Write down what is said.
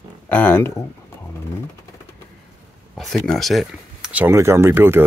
And, oh, pardon me, I think that's it. So I'm going to go and rebuild the